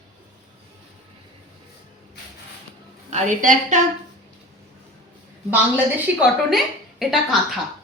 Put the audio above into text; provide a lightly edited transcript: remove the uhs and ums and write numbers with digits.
আর এটা একটা বাংলাদেশি কটনে, এটা কাঁথা।